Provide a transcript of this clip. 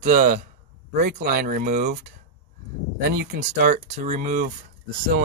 The brake line removed, then you can start to remove the